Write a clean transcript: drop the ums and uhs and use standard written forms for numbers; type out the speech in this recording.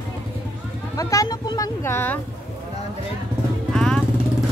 Magkano po mangga? 100. Ah.